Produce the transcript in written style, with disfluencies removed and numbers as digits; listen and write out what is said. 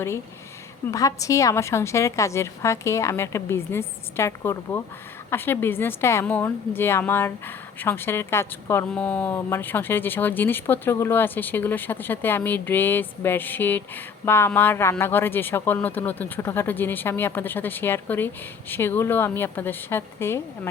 করি। ভাবছি আমার সংসারের কাজের ফাঁকে আমি একটা বিজনেস স্টার্ট করব। আসলে বিজনেসটা এমন যে আমার সংসারের কাজকর্ম, মানে সংসারের যে সকল জিনিসপত্রগুলো আছে সেগুলোর সাথে সাথে আমি ড্রেস, বেডশিট বা আমার রান্নাঘরে যে সকল নতুন নতুন ছোটোখাটো জিনিস আমি আপনাদের সাথে শেয়ার করি, সেগুলো আমি আপনাদের সাথে।